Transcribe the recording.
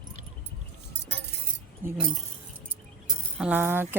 ఇదిగోండి అలా.